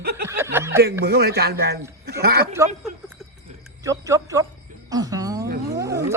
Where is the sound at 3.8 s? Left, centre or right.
Centre.